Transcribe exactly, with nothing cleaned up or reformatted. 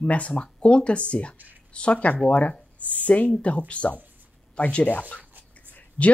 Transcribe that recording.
Começam a acontecer, só que agora sem interrupção. Vai direto.